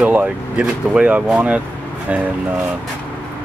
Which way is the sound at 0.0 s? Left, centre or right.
Centre.